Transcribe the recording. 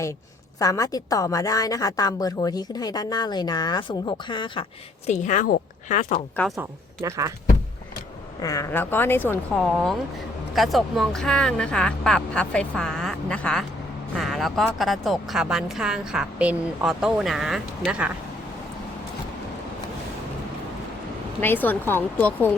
สามารถติดต่อมาได้นะคะ ตามเบอร์โทรที่ขึ้นให้ด้านหน้าเลยนะ 065 ค่ะ 456 5292 นะคะ แล้วก็ในส่วนของกระจกมองข้างนะคะ ปรับพับไฟฟ้านะคะ แล้วก็กระจกค่ะบานข้างค่ะ เป็นออโต้นะนะคะ ในส่วนของตัวโครง